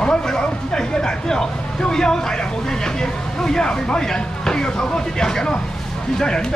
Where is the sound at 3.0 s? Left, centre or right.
Centre.